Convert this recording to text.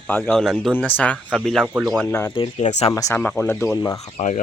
Kapagaw, nandun na sa kabilang kulungan natin. Pinagsama-sama ko na doon mga kapagaw.